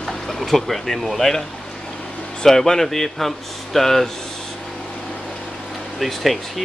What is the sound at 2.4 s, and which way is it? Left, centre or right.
Speech, centre.